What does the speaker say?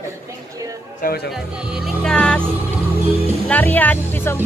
Thank you. Sama-sama. Di Likas, larian Pisang.